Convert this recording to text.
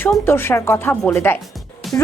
সোম তোর্ষার কথা বলে দেয়।